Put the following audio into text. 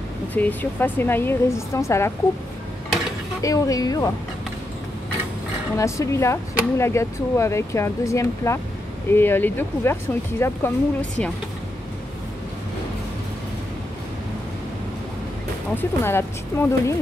Donc c'est surface émaillée, résistance à la coupe et aux rayures. On a celui-là, ce moule à gâteau avec un deuxième plat. Et les deux couvercles sont utilisables comme moule aussi, hein. Ensuite, on a la petite mandoline.